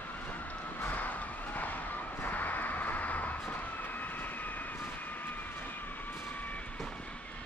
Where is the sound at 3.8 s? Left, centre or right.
Left.